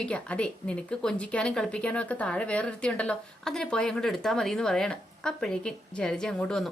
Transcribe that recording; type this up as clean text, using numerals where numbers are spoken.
അതെ, നിനക്ക് കൊഞ്ചിക്കാനും കളിപ്പിക്കാനും ഒക്കെ താഴെ വേറൊരുത്തിയുണ്ടല്ലോ, അതിനെ പോയി അങ്ങോട്ട് എടുത്താൽ മതി എന്ന് പറയാണ്. അപ്പോഴേക്കും ജലജ അങ്ങോട്ട് വന്നു.